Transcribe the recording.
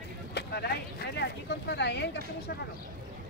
Paráis, dale allí con paráis, ¿eh? Que hace mucho calor.